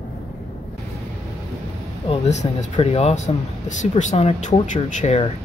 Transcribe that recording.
Oh, this thing is pretty awesome. The Supersonic Torture Chair.